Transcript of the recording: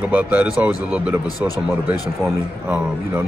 About that, it's always a little bit of a source of motivation for me. You know,